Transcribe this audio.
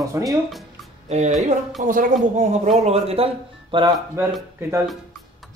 Sonido. Y bueno, vamos a la compu, vamos a probarlo, a ver qué tal, para ver qué tal.